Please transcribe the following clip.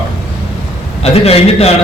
അത് കഴിഞ്ഞിട്ടാണ്.